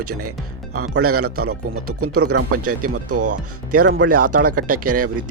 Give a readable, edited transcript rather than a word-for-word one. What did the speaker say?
ಯೋಜನೆ, ಕೊಳ್ಳೇಗಾಲ ತಾಲೂಕು ಮತ್ತು ಕುಂತೂರು ಗ್ರಾಮ ಪಂಚಾಯತಿ ಮತ್ತು ತೇರಂಬಳ್ಳಿ ಆತಾಳಕಟ್ಟೆ ಕೆರೆ ಅಭಿವೃದ್ಧಿ.